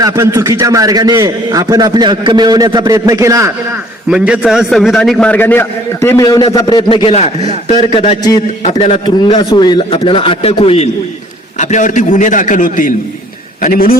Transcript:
आपण चुकीच्या मार्गाने आपण आपले हक्क मिळवण्याचा प्रयत्न केला, म्हणजेच असंवैधानिक मार्गाने ते मिळवण्याचा प्रयत्न केला, तर कदाचित आपल्याला तुरुंगवास होईल, आपल्याला अटक होईल, आपल्यावरती गुन्हे दाखल होतील. आणि म्हणून.